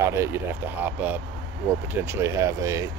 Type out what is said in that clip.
it, you'd have to hop up or potentially have a